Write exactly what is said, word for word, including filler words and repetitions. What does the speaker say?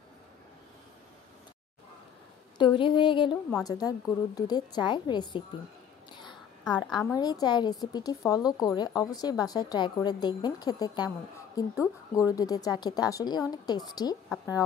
তৈরি হয়ে গেল মজাদার গরুর দুধের চায়ের রেসিপি। আর আমার এই চায়ের রেসিপিটি ফলো করে অবশ্যই বাসায় ট্রাই করে দেখবেন খেতে কেমন। কিন্তু গরুর দুধের চা খেতে আসলে অনেক টেস্টি। আপনারা।